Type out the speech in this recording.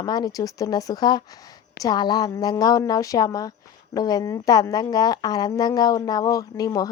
అని చూస్తున్న సుహ, చాలా అందంగా ఉన్నావు శ్యామ, నువ్వెంత అందంగా ఆనందంగా ఉన్నావో నీ మొహం.